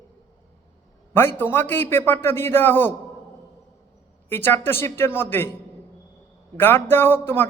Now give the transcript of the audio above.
ভাই, তোমাকেই পেপারটা দিয়ে দেওয়া হোক, এই চারটে শিফটের মধ্যে গার্ড দেওয়া হোক তোমাকে।